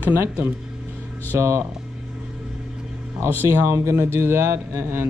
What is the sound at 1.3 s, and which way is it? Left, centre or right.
Speech, right.